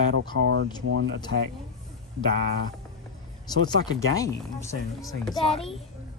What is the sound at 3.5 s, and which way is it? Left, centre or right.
A woman's voice, centre.